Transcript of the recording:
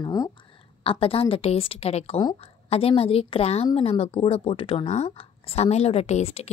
அப்போ தான் அந்த டேஸ்ட் கிடைக்கும். அதே மாதிரி கிராம்பு நம்ம கூட போட்டுட்டோன்னா சமையலோட டேஸ்ட்டு.